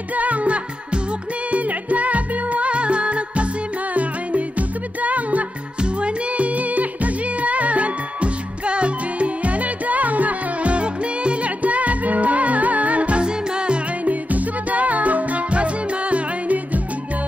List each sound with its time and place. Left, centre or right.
0.1 s music: right
5.8 s music: right
14.0 s music: right